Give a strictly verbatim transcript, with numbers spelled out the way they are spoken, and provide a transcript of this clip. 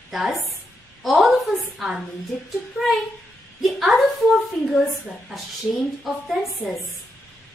Thus, all of us are needed to pray. The other four fingers were ashamed of themselves.